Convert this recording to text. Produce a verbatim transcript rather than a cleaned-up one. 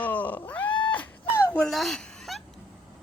Ah, wala.